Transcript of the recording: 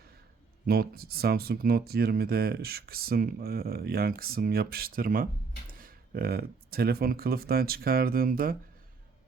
Samsung Note 20'de şu kısım, yan kısım yapıştırma. Telefonu kılıftan çıkardığımda.